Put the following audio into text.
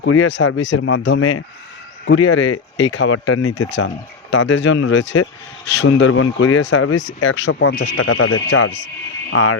Courier সার্ভিসের মাধ্যমে কুরিয়ারে এই খাবারটা নিতে চান, তাদের জন্য রয়েছে সুন্দরবন কুরিয়ার সার্ভিস, 150 টাকা তাদের চার্জ। আর